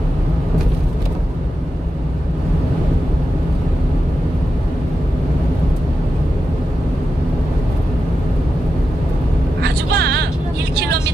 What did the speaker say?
아주방 1km.